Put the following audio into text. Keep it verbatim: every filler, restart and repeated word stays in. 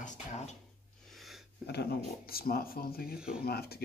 Card. I don't know what the smartphone thing is, but we might have to get.